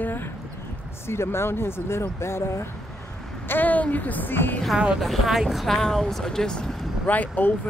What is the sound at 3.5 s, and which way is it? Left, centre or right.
Speech, left.